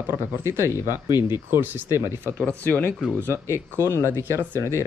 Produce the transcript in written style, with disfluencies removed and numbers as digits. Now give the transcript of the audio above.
Propria partita IVA, quindi col sistema di fatturazione incluso e con la dichiarazione dei